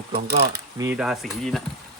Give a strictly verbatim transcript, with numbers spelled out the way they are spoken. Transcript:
กล่องก็มีราสีดีนะ